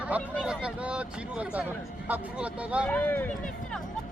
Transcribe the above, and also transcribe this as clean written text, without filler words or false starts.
앞으로 갔다가 뒤로 갔다가 앞으로 갔다가.